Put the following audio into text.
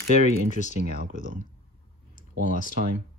Very interesting algorithm. One last time.